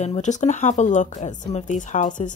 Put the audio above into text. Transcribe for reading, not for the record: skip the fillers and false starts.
And we're just going to have a look at some of these houses.